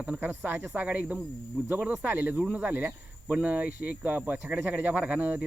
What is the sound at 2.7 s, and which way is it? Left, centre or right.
Speech, right.